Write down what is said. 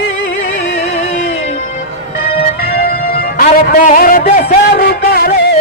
আর তোর দেশের রূপারে।